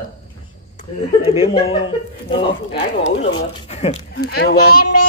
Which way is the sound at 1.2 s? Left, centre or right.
Centre.